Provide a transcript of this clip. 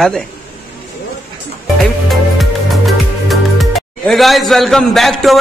Hey guys, welcome back to our